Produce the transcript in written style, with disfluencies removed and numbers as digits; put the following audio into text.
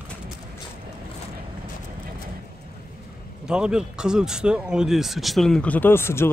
Дагы бир кызыл түстө Audi S4-ни көрсөтөбүз. Жылы.